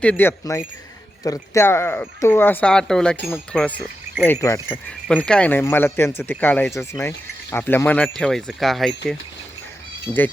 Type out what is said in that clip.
ते देत नाहीत. तर तो असा आठवला की मग थोडंसं वाईट वाटतं. पण काय नाही, मला त्यांचं ते काढायचंच नाही, आपल्या मनात ठेवायचं का आहे ते. ज्याची.